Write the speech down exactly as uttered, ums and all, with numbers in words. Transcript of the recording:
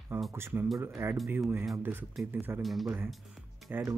आ, कुछ member add भी हुए हैं, आप देख सकते हैं इतने सारे मेंबर हैं ऐड।